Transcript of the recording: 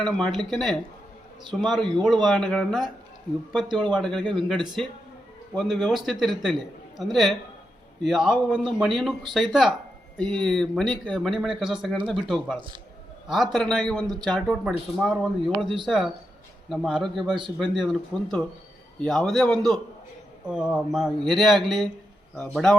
ಮಾಡಲಿಕ್ಕೇ ಸುಮಾರು 7 ವಾಹನಗಳನ್ನು 27 ವಾರ್ಡ್ಗಳಿಗೆ ವಿಂಗಡಿಸಿ ಒಂದು ವ್ಯವಸ್ಥಿತ ರೀತಿಯಲ್ಲಿ, ಅಂದರೆ ಯಾವ ಒಂದು ಮನೆಯೂ ಸಹಿತ ಈ ಮನೆ ಮನೆ ಮನೆ ಕಸ ಸಂಗ್ರಹಣೆಯಿಂದ ಬಿಟ್ಟು ಹೋಗಬಾರ್ದು, ಆ ಥರನಾಗಿ ಒಂದು ಚಾರ್ಟ್ ಔಟ್ ಮಾಡಿ ಸುಮಾರು ಒಂದು 7 ದಿವಸ ನಮ್ಮ ಆರೋಗ್ಯ ವಿಭಾಗ ಸಿಬ್ಬಂದಿ ಅದನ್ನು ಕುಂತು ಯಾವುದೇ ಒಂದು ಏರಿಯಾ ಆಗಲಿ, ಬಡಾವಣೆ.